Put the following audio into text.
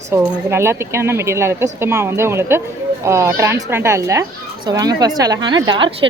So உங்களுக்கு நல்லா திக்கான மெட்டீரியலாக இருக்குது. சுத்தமாக வந்து உங்களுக்கு டிரான்ஸ்பரண்ட்டாக இல்லை. ஸோ வாங்க, ஃபஸ்ட் அழகான டார்க் ஷேட்.